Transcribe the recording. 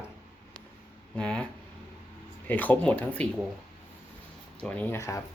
นะ เพจครบหมดทั้ง 4 วง ตัวนี้นะครับ